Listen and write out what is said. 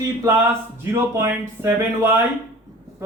Plus 0.7 y.